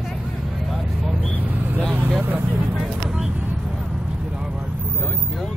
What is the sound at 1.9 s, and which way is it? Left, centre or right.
Vehicle, right.